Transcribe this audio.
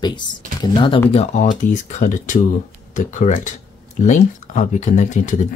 base. Okay, now that we got all these cut to the correct length, I'll be connecting to the